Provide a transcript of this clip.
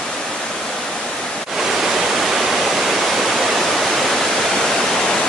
(no speech)